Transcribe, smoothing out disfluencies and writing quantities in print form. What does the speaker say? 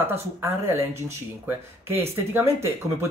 Su Unreal Engine 5, che esteticamente, come potete